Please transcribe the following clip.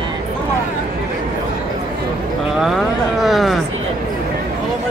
Ah.